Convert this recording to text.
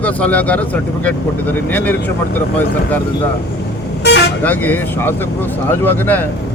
ಸಲಹೆಗಾರ ಸರ್ಟಿಫಿಕೇಟ್ ಕೊಟ್ಟಿದ್ದಾರೆ. ಇನ್ನೇನು ನಿರೀಕ್ಷೆ ಮಾಡ್ತಾರಪ್ಪ ಈ ಸರ್ಕಾರದಿಂದ? ಹಾಗಾಗಿ ಶಾಸಕರು ಸಹಜವಾಗಿಯೇ.